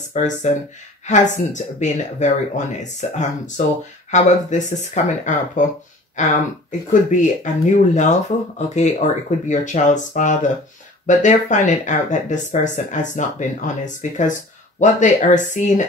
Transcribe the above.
Person hasn't been very honest. So however this is coming up, it could be a new love, okay, or it could be your child's father. But they're finding out that this person has not been honest because what they are seeing.